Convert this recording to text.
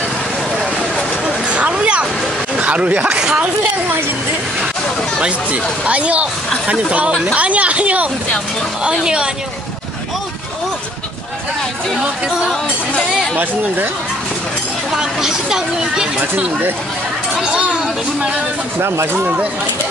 가루약. 가루약? 가루약 맛인데? 맛있지? 아니요. 한 입 더 먹을래? 아니요, 아니요. 아니요, 아니요. 네. 맛있는데? 맛있다고 여기? 맛있는데? 난 맛있는데?